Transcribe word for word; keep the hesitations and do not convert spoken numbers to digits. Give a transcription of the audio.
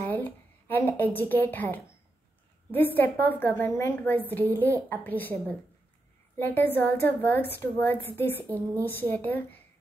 And educate her. This step of government was really appreciable. Let us also work towards this initiative.